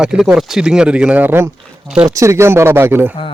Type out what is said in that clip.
ബാക്കിൽ കുറച്ച് ഇടുങ്ങിയായിട്ടിരിക്കുന്നത്, കാരണം കുറച്ചിരിക്കാൻ പാടാ ബാക്കിൽ.